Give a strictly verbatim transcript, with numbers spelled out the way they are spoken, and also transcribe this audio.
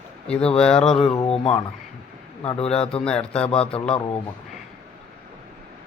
ഇത് വേറൊരു റൂമാണ്. നടുവിലകത്തുനിന്ന് ഇടത്തെ ഭാഗത്തുള്ള റൂം.